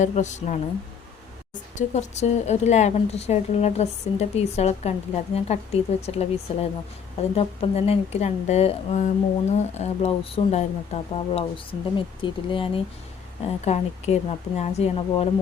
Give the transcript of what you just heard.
ഒരു പ്രശ്നമാണ്. ജസ്റ്റ് കുറച്ച് ഒരു ലാവൻഡർ ഷെയ്ഡുള്ള ഡ്രസ്സിന്റെ പീസുകളൊക്കെ ഉണ്ടല്ലോ, അത് ഞാൻ കട്ട് ചെയ്ത് വെച്ചിട്ടുള്ള പീസുകളായിരുന്നു. അതിന്റെ ഒപ്പം തന്നെ എനിക്ക് 2-3 ബ്ലൗസും ഉണ്ടായിരുന്നു കേട്ടോ. അപ്പോൾ ആ ബ്ലൗസിന്റെ മെറ്റീരിയൽ ഞാൻ കാണിക്കുകയായിരുന്നു. അപ്പോൾ ഞാൻ ചെയ്യണ പോലെ.